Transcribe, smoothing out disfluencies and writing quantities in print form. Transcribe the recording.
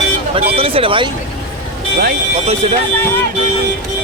ভাই কত নিছে এটা ভাই? ভাই কত হয়েছে এটা?